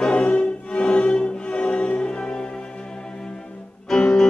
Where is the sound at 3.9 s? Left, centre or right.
Centre.